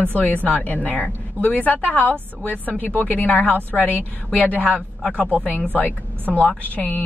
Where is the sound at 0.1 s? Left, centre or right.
Left.